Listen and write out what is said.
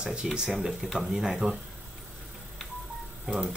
Sẽ chỉ xem được cái tầm như này thôi. Còn.